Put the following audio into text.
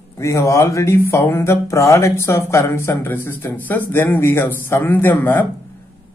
We have already found the products of currents and resistances. Then we have summed them up.